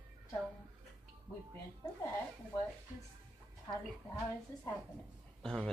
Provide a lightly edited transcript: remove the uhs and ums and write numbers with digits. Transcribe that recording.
So we've been to the vet. How is this happening?